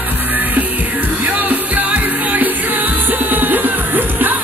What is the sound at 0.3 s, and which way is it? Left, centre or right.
Music, right.